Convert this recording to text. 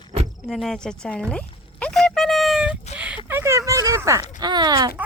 누나야 쫓아올래? 아이고 예뻐라. 아이고 예뻐, 아이고 예뻐. 아.